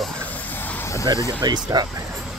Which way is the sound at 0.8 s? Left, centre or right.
Left.